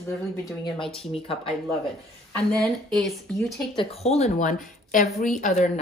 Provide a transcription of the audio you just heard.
Literally been doing it in my Teami cup. I love it. And then is you take the colon one every other